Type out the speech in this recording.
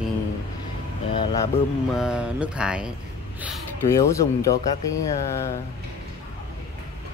Là bơm nước thải, chủ yếu dùng cho các cái.